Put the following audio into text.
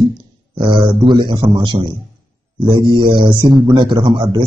Dugalee information yi. Léegi cellule bu nekk dafa am adresse.